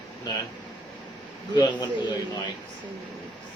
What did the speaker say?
นะ เครื่องมันเอื่อยหน่อย สี่